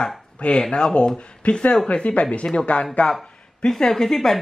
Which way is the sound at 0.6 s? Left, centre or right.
Left.